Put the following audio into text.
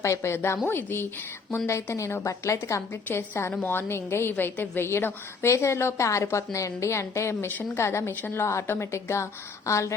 అయిపోద్దాము. ఇది ముందైతే నేను బట్టలు అయితే కంప్లీట్ చేస్తాను మార్నింగే. ఇవైతే వేసేలోపే ఆరిపోతున్నాయండి. అంటే మిషన్ కదా, మిషన్లో ఆటోమేటిక్గా ఆల్రెడీ.